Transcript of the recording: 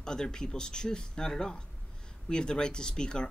other people's truth. Not at all. We have the right to speak our